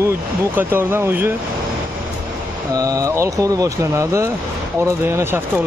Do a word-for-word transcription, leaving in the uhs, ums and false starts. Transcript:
Bu bu qatordan уже olxo'ri boshlanadi. Orada yana shaftoli.